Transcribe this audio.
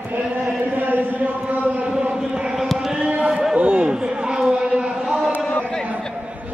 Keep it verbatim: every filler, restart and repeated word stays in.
اوه.